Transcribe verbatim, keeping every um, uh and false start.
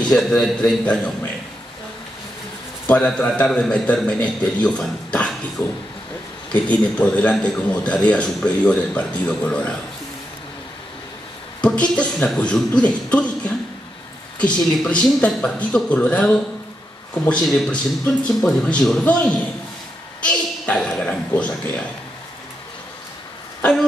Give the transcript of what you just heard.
Quisiera tener treinta años menos para tratar de meterme en este lío fantástico que tiene por delante como tarea superior el Partido Colorado. Porque esta es una coyuntura histórica que se le presenta al Partido Colorado como se le presentó en tiempos de Batlle Ordóñez. Esta es la gran cosa que hay.